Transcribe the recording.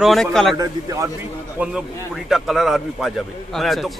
অনেক colour order দিতে আরবি 15-20টা কালার আরবি পাওয়া যাবে, মানে এত।